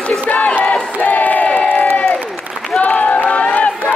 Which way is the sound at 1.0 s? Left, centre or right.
Left.